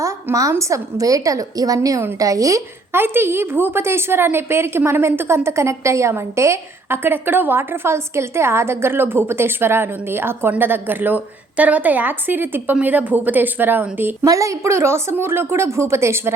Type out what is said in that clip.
మాంసం, వేటలు ఇవన్నీ ఉంటాయి. అయితే ఈ భూపతేశ్వర అనే పేరుకి మనం ఎందుకు అంత కనెక్ట్ అయ్యామంటే, అక్కడెక్కడో వాటర్ ఫాల్స్కి వెళ్తే ఆ దగ్గరలో భూపతేశ్వర అని ఉంది, ఆ కొండ దగ్గరలో. తర్వాత యాక్సిరి తిప్ప మీద భూపతేశ్వర ఉంది. మళ్ళీ ఇప్పుడు రోసమూరులో కూడా భూపతేశ్వర.